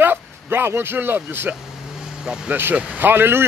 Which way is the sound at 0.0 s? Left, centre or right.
Right.